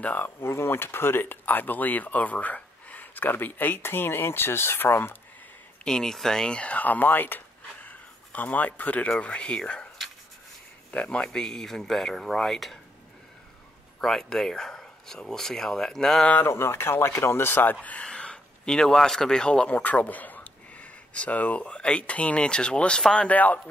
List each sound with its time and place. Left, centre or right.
0.0 s speech: left
0.4 s speech: left
5.9 s speech: centre
10.9 s speech: left
11.2 s speech: centre
14.0 s speech: centre
16.4 s speech: left
17.0 s speech: left
18.0 s speech: centre
19.8 s speech: left; by 23.2 s centre
23.2 s speech: left